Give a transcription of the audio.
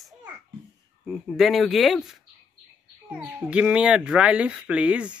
Then you give? Give me a dry leaf, please.